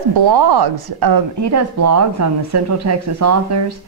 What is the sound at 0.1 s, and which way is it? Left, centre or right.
Speech, right.